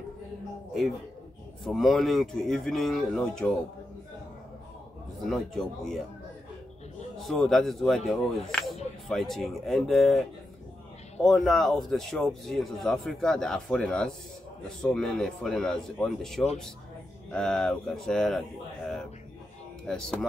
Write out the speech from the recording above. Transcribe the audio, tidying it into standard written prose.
If from morning to evening, no job. There's no job here. So that is why they're always fighting. And the owner of the shops here in South Africa, they are foreigners. There's so many foreigners on the shops. We can say like